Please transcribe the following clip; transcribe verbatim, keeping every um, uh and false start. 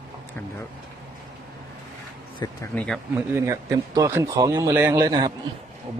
ครับเดี๋ยว เสร็จจากนี้ครับมืออื่นครับเต็มตัวขึ้นของยังมือแรงเลยนะครับ